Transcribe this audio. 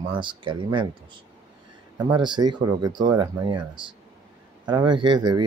Más que alimentos. La madre se dijo lo que todas las mañanas. A la vejez debía.